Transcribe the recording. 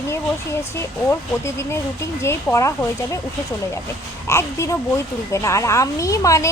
নিয়ে বসিয়েছি। ওর প্রতিদিনের রুটিন, যেই পড়া হয়ে যাবে উঠে চলে যাবে, একদিনও বই তুলবে না। আর আমি মানে।